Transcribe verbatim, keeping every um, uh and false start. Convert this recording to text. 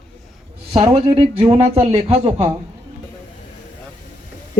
सार्वजनिक जीवनाचा लेखाजोखा.